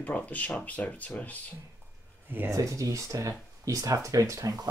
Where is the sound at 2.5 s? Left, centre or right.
Right.